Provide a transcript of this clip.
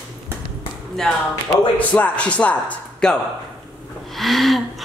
No. Oh wait, slap. She slapped. Go.